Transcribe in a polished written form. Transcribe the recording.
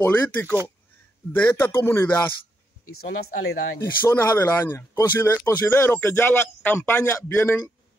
Políticos de esta comunidad y zonas aledañas. Y zonas aledañas. Considero que ya la campaña vienen.